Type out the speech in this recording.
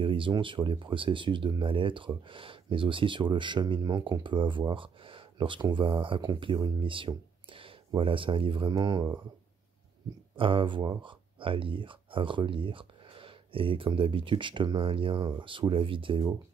Guérison, sur les processus de mal-être, mais aussi sur le cheminement qu'on peut avoir lorsqu'on va accomplir une mission. Voilà, c'est un livre vraiment à avoir, à lire, à relire. Et comme d'habitude, je te mets un lien sous la vidéo.